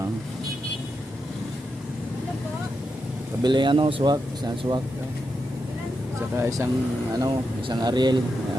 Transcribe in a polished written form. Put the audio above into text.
Pabili ano, suwak, isang suwak. Saka isang ano, isang Ariel.